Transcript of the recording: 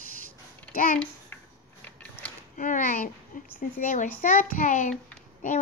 Done. Alright, since they were so tired, they